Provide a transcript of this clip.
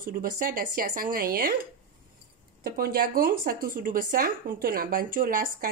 Sudu besar dah siap sangai ya. Tepung jagung 1 sudu besar untuk nak bancuh last.